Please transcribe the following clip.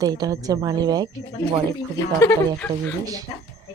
তো এটা হচ্ছে মানি ব্যাগ, বরের খুবই দরকারি একটা জিনিস।